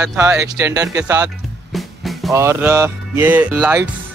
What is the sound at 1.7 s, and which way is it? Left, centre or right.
Music, centre.